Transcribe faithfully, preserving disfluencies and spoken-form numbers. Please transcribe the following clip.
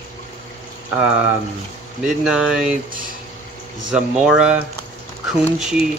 Um, Midnight, Zamora, Kunchi.